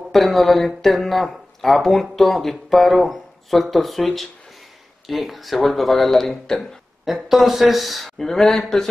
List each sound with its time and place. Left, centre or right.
0.1 s speech: centre
7.1 s speech: centre